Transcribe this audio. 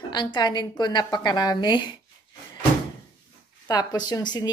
Ang kanin ko napakarami. Tapos yung